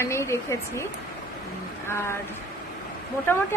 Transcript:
এখানেই রেখেছি। আর মোটামুটি।